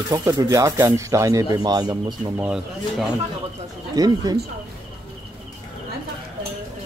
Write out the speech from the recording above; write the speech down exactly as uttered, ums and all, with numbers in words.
Tochter tut ja auch gern Steine bemalen, da muss man mal schauen. Gehen, gehen.